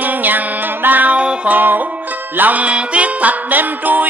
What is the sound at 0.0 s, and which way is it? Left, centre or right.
Music, right.